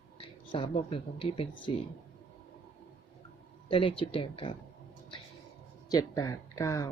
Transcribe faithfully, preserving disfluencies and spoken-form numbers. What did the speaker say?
สามบวกหนึ่งคงที่เป็นสี่ ได้เลขชุดเดิมครับ เจ็ดแปดเก้า